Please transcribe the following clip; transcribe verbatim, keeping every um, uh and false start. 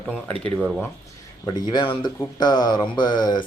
அடிக்கடி வருவான். பட் இவன் வந்து கூப்பிட்டா ரொம்ப.